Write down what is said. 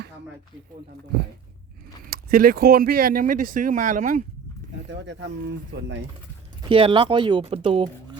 ทำอะไรซิลิโคนทำตรงไหน ซิลิโคนพี่แอนยังไม่ได้ซื้อมาหรือมั้ง แต่ว่าจะทำส่วนไหน พี่แอนล็อกไว้อยู่ประตู